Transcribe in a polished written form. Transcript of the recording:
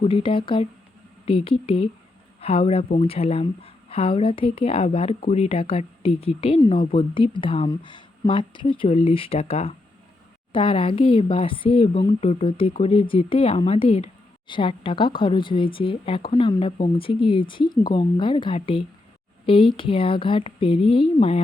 20 টাকার টিকিটে হাওড়া পৌঁছালাম। হাওড়া থেকে আবার 20 টাকার টিকিটে নবদ্বীপ ধাম, মাত্র 40 টাকা। তার আগে বাসে এবং টোটোতে করে যেতে আমাদের 60 টাকা খরচ হয়েছে। এখন আমরা পৌঁছে গিয়েছি গঙ্গার ঘাটে। এই খেয়াঘাট পেরিয়েই মায়া।